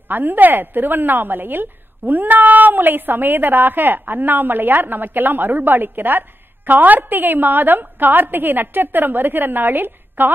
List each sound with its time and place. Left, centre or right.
0.1 s a woman's voice: right